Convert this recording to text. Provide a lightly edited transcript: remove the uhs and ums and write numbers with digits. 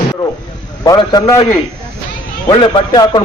ಬಹಳ ಚೆನ್ನಾಗಿ ಒಳ್ಳೆ ಬಟ್ಟೆ ಹಾಕೊಂಡು.